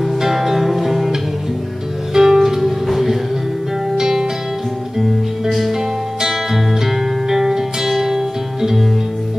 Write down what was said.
(no speech)